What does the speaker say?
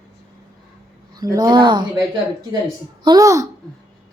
Hala. Ni bai ka bit ki da risi. Hala.